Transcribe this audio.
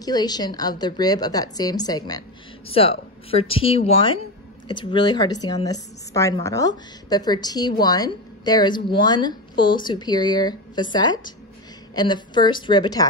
Articulation of the rib of that same segment. So for T1, it's really hard to see on this spine model, but for T1, there is one full superior facet and the first rib attached.